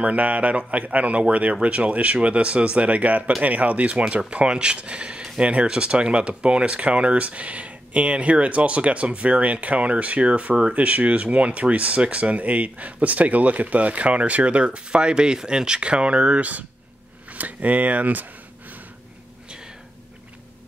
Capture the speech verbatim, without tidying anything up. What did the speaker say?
Or not. I don't I, I don't know where the original issue of this is that I got, but anyhow, these ones are punched. And here it's just talking about the bonus counters. And here it's also got some variant counters here for issues one, three, six, and eight. Let's take a look at the counters here. They're five eighths inch counters. And